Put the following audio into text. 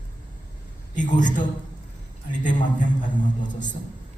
ती गोष्ट आणि ते माध्यम फार महत्त्वाचं असतं.